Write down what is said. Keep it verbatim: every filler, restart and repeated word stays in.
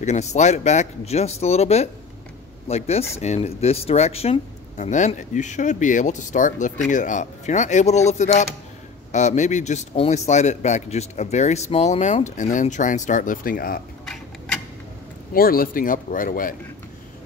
You're gonna slide it back just a little bit, like this, in this direction, and then you should be able to start lifting it up. If you're not able to lift it up, uh, maybe just only slide it back just a very small amount and then try and start lifting up. Or lifting up right away.